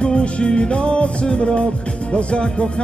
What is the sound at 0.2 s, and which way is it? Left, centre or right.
Music, left.